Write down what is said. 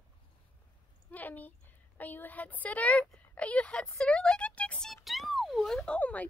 Emmy, are you a head sitter? Are you a head sitter like a Dixie Do? Oh my